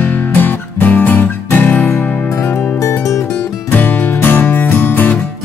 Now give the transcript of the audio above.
(no speech)